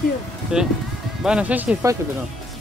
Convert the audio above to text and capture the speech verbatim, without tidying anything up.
Sí. Bueno, no sé si despacio, pero...